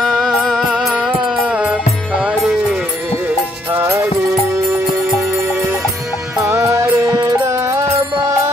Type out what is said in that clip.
Hare Hare, Hare Rama.